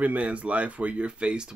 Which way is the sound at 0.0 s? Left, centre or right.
Centre.